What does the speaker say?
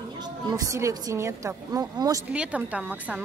Ну, в селекте нет так. Ну, может, летом там, Оксана.